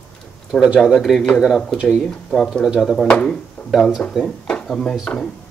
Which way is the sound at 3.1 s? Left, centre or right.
Centre.